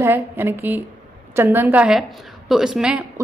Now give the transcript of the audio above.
है, यानी कि चंदन का है, तो इसमें।